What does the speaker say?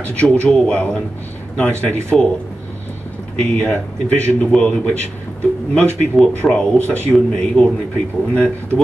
To George Orwell in 1984. He envisioned a world in which most people were proles, that's you and me, ordinary people, and the